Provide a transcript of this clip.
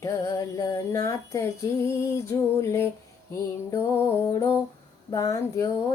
વિઠ્ઠલનાથજી ઝૂલે હિંડોળો બાંધ્યો.